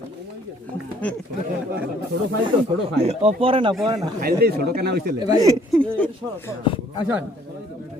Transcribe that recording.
ছোট ফাইল তো, ছোট ফাইল। ও পরে না, পরে না। ফাইল দেই ছোট কেনা হইছিল। আসেন।